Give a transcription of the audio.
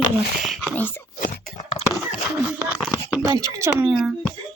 Var. Neyse. Ben çıkacağım ya.